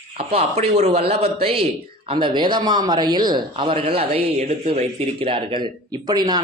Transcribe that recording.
அப்போ அப்படி ஒரு வல்லபத்தை அந்த வேதமாமறையில் அவர்கள் அதை எடுத்து வைத்திருக்கிறார்கள். இப்படி நான்